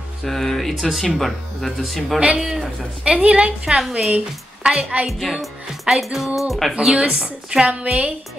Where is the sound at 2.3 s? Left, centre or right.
Centre.